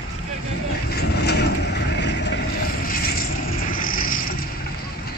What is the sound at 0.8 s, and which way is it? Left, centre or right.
Vehicle, left.